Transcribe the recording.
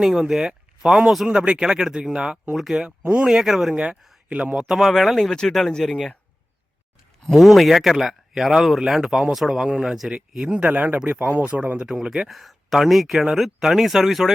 நீங்கள் வந்து ஃபார்ம் ஹவுஸ்லேருந்து அப்படியே கிழக்கு எடுத்துக்கிங்கன்னா உங்களுக்கு 3 ஏக்கர் வருங்க. இல்லை மொத்தமாக வேணாலும் நீங்கள் வச்சுக்கிட்டாலும் சரிங்க. 3 ஏக்கரில் யாராவது ஒரு லேண்டு ஃபார்ம் ஹவுஸோட வாங்கணும்னாலும் சரி, இந்த லேண்ட் அப்படியே ஃபார்ம் ஹவுஸோட வந்துட்டு உங்களுக்கு தனி கிணறு தனி சர்வீஸோட.